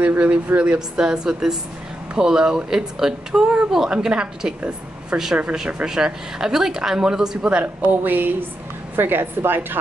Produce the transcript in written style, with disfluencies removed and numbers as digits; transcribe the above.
Really, really obsessed with this polo. It's adorable. I'm gonna have to take this for sure, for sure, for sure. I feel like I'm one of those people that always forgets to buy.